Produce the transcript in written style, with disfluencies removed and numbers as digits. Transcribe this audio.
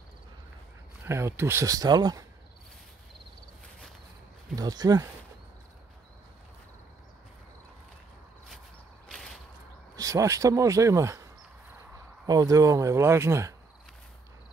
Evo tu se stalo. Dotle. Svašta možda ima. Ovde u ovome je vlažno.